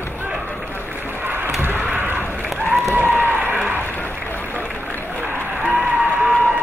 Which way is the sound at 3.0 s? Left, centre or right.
Right.